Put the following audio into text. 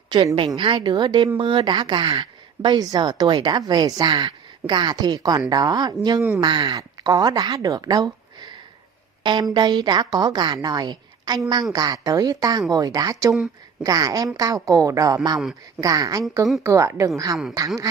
Chuyện mình hai đứa đêm mưa đá gà, bây giờ tuổi đã về già, gà thì còn đó nhưng mà có đá được đâu. Em đây đã có gà nòi, anh mang gà tới ta ngồi đá chung, gà em cao cổ đỏ mòng, gà anh cứng cựa đừng hòng thắng anh.